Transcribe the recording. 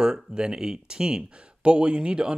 Than 18. But what you need to